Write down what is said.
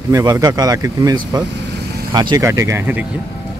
में वर्गाकार आकृति में इस पर खांचे काटे गए हैं। देखिए।